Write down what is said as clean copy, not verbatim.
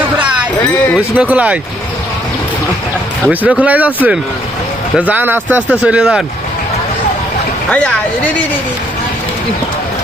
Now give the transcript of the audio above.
উষ্ণ খোলাই, উষ্ণ খোলাই যাচ্ছেন? তা যান, আস্তে আস্তে চলে যান।